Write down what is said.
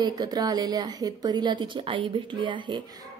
एकत्र आलेले आहेत. परीला तिची आई भेटली आहे.